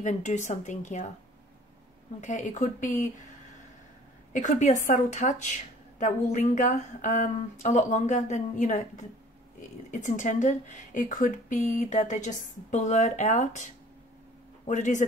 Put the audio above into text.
Even do something here. Okay, it could be a subtle touch that will linger a lot longer than, you know, it's intended. It could be that they just blurt out what it is.